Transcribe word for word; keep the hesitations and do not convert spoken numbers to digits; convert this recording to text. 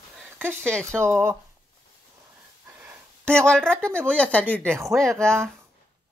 ¿Qué es eso? Pero al rato me voy a salir de juerga.